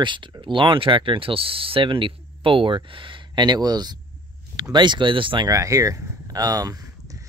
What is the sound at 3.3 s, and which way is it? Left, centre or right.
Speech, right.